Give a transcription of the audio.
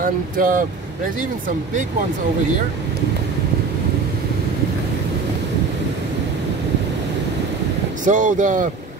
And there's even some big ones over here. So the